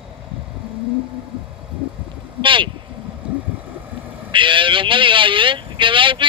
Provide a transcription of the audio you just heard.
Man. Je wil meerijden? Ik heb een auto.